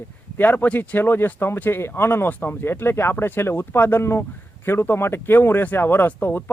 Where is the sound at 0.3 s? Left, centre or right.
Left.